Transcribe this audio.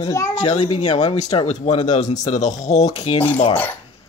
Jelly bean, yeah. Why don't we start with one of those instead of the whole candy bar?